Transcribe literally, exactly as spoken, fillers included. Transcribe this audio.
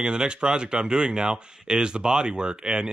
And the next project I'm doing now is the body work. And